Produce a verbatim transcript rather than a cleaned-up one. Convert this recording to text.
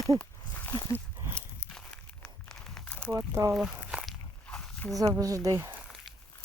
Хватало завжди.